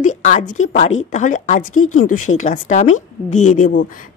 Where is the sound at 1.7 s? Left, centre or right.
Left.